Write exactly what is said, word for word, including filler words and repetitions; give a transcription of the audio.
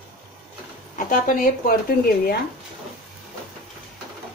आता आपण हे परतून घेऊया.